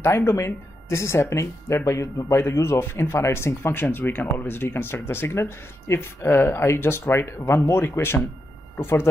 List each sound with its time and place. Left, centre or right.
0.0 s a man's voice: left